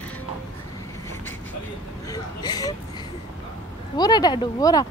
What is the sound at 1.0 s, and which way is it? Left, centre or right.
Vehicle, centre.